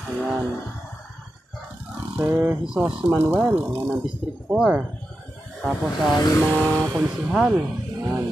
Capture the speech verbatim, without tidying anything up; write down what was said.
Ayan. Sir Jesus Manuel, ayan, ng District four. Tapos uh, yung mga konsihal. Ayan.